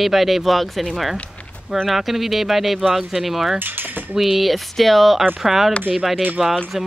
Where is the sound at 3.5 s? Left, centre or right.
Right.